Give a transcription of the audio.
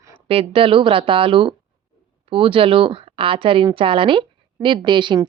పెద్దలు వ్రతాలు, పూజలు ఆచరించాలని నిర్దేశించారు.